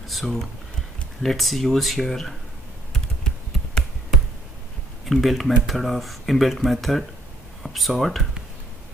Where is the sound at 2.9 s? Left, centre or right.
Centre.